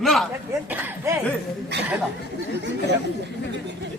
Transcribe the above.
என்னடா? ஏய்.